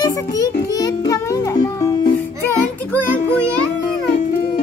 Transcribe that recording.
Sedikit, kamu nggak tahu. Jangan digoyang-goyangin.